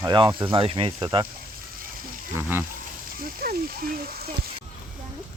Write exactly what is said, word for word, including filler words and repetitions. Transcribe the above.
A ja mam sobie znaleźć miejsce, tak? Mhm. No tam jest miejsce.